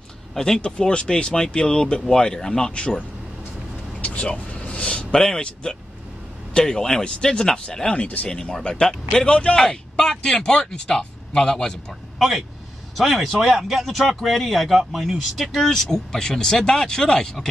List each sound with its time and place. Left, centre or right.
0.6 s speech: left
2.7 s speech: left
4.0 s vehicle: left
5.2 s speech: centre
8.0 s speech: left
8.3 s speech: centre
9.6 s speech: centre
12.2 s speech: centre